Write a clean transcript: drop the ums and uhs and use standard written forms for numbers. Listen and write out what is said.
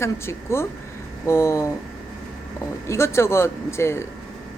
찍고 뭐 이것저것 이제.